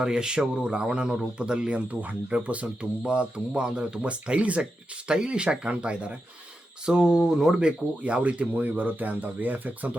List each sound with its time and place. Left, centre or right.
0.0 s speech: centre
8.0 s speech: right